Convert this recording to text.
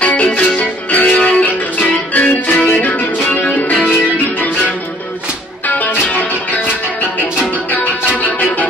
(no speech)